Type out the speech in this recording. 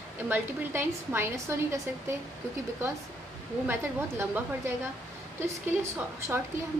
Multiple times minus तो नहीं कर सकते क्योंकि because वो मेथड बहुत लंबा पड़ जाएगा। तो इसके लिए शॉर्ट के लिए हम।